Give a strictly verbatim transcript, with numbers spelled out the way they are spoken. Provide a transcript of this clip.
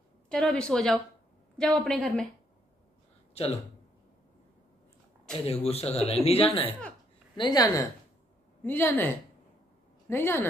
चलो अभी सो जाओ, जाओ अपने घर में। चलो। अरे गुस्सा कर रहा है, नहीं जाना है, नहीं जाना है, नहीं जाना है, नहीं जाना।